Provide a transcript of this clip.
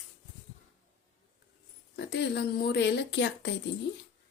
ಮತ್ತು ಇಲ್ಲೊಂದು 3 ಏಲಕ್ಕಿ ಹಾಕ್ತಾಯಿದ್ದೀನಿ.